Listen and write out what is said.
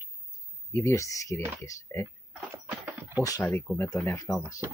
Ιδίως τις Κυριακές. Πόσο αδικούμε τον εαυτό μας.